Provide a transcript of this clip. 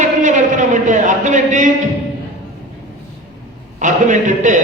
రకంగా పెడుతున్నామంటే అర్థం ఏంటి? అర్థం ఏంటంటే